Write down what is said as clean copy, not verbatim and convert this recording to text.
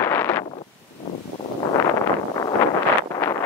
(no speech)